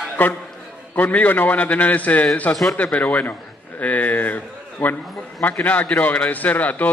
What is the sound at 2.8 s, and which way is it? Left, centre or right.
A man's voice, centre.